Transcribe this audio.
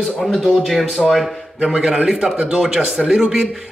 On the door jamb side, then we're going to lift up the door just a little bit.